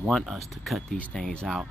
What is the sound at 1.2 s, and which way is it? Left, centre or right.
Speech, centre.